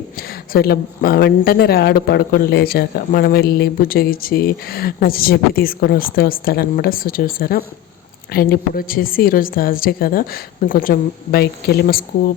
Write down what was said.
So ఇట్లా వెంటనే రాడు, పడుకొని లేచాక మనం వెళ్ళి బుజ్జగిచ్చి నచ్చ చెప్పి తీసుకొని వస్తే వస్తాడనమాట. సో చూసారా. అండ్ ఇప్పుడు వచ్చేసి ఈరోజు థర్స్డే కదా, మేము కొంచెం బయటికి వెళ్ళి మా స్కూల్.